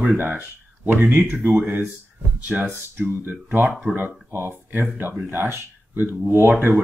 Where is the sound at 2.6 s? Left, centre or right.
Right.